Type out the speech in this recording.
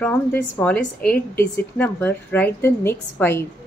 From the smallest 8-digit number, write the next 5.